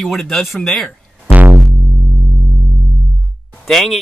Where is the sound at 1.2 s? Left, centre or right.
Right.